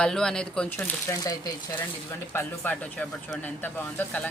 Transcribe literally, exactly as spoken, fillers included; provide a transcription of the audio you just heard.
పళ్ళు అనేది కొంచెం డిఫరెంట్ అయితే ఇచ్చారండి. ఇదిగోండి, పళ్ళు పార్ట్ వచ్చేటప్పుడు చూడండి ఎంత బాగుందో. కలం.